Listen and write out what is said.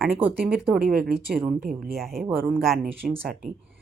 आणि कोथिंबीर थोडी वेगळी चिरून ठेवली आहे वरून गार्निशिंगसाठी.